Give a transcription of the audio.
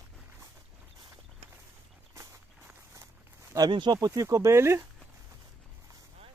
А він що, по цій кобилі?